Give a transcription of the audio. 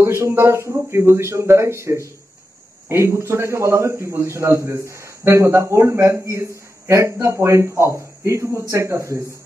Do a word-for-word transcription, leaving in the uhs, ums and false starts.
Preposition দ্বারা শুরু, preposition দ্বারাই শেষ। এই গুচ্ছটাকে বলা হয় প্রিপোজিশনাল ফ্রেজ। দেখো, the old man is at the point of, এইটুকু হচ্ছে একটা ফ্রেজ।